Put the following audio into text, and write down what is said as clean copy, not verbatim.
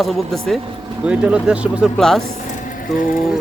বলতেছে। তো এটা হলো 150 বছর প্লাস। তো।